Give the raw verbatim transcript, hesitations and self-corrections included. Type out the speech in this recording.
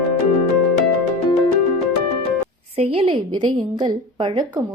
செயலை விதையுங்கள், பழக்கம்.